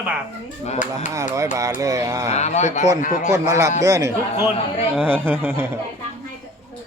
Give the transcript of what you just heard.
บาท คนละ500 บาทเลยทุกคนทุกคนมารับเด้อนี่ ทุกคน เออ